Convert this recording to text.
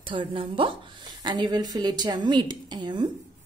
Third number, and you will fill it here meet, M.